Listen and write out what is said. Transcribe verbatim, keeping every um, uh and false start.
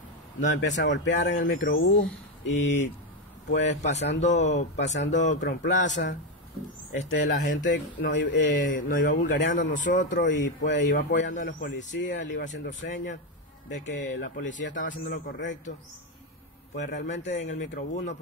Nos empieza a golpear en el microbús y pues pasando, pasando Crowne Plaza, este, la gente nos, eh, nos iba vulgareando a nosotros y pues iba apoyando a los policías, le iba haciendo señas de que la policía estaba haciendo lo correcto. Pues realmente en el microbús no.